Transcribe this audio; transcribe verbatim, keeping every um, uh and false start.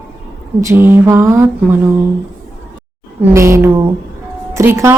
జీవాత్మను. నేను త్రికా.